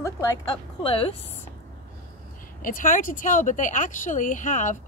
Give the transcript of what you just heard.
Look like up close. It's hard to tell, but they actually have